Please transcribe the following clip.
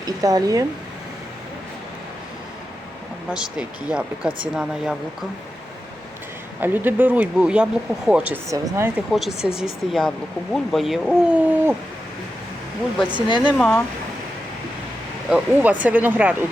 Італії. Бачите, яка ціна на яблуко. А люди беруть, бо яблуко хочеться. Ви знаєте, хочеться з'їсти яблуко. Бульба є. О, бульба, ціни нема. Uva, це виноград.